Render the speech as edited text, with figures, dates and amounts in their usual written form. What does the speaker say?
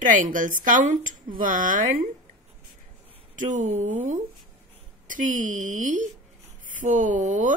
Triangles. Count 1, 2, 3, 4.